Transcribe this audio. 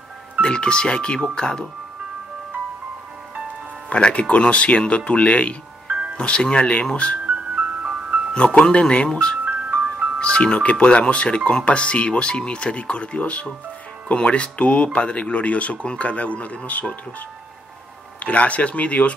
del que se ha equivocado, para que conociendo tu ley no señalemos, no condenemos, sino que podamos ser compasivos y misericordiosos, como eres tú, Padre glorioso, con cada uno de nosotros. Gracias, mi Dios.